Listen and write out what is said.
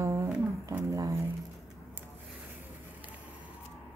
ตามลาย